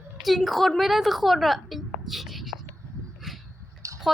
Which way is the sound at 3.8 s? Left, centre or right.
Right.